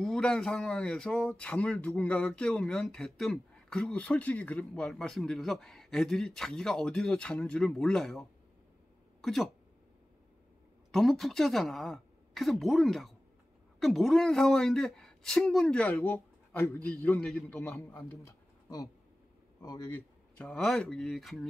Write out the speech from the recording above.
우울한 상황에서 잠을 누군가가 깨우면 대뜸, 그리고 솔직히 말씀드려서 애들이 자기가 어디서 자는지를 몰라요. 그죠? 너무 푹 자잖아. 그래서 모른다고. 그러니까 모르는 상황인데 친구인 줄 알고, 아유, 이제 이런 얘기는 너무 하면 안 된다. 여기, 자, 여기 갑니다.